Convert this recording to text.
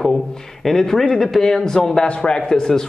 And it really depends on best practices.